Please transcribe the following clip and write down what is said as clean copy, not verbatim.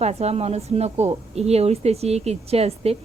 पाचवा माणूस नको, ही एवढीच त्याची एक इच्छा असते.